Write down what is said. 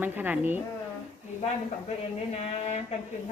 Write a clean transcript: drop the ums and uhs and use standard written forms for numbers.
มันขนาดนี้ มีบ้านเป็นของตัวเองด้วยนะกลางคืน